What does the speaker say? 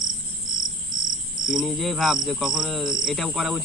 তুই নিজেই ভাব যে কখনো এটাও করা উচিত।